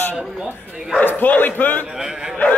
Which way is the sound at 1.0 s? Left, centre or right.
Left.